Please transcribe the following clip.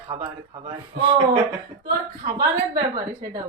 খাবার খাবার। ও, তোর খাবারের ব্যাপারে সেটা।